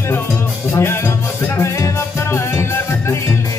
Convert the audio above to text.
Y hagamos una rueda para bailar banderines.